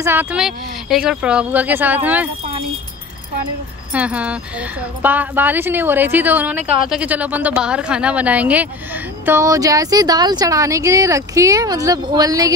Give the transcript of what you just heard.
साथ में, एक बार प्रभा बुआ के साथ में। पानी। हाँ, बारिश नहीं हो रही थी तो उन्होंने कहा था कि चलो अपन तो बाहर खाना बनाएंगे। तो जैसे ही दाल चढ़ाने के लिए रखी है, मतलब उबलने के।